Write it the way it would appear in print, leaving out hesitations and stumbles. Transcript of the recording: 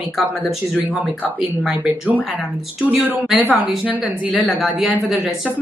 Makeup, मतलब she's doing her makeup in my bedroom and I'm in the studio room. मैंने foundation and concealer लगा दिया and for the rest of